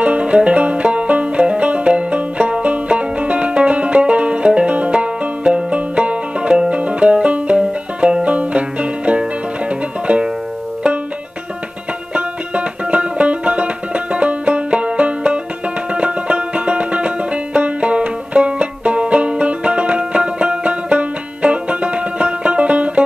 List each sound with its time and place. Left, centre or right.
0.0 s music: right
12.1 s music: right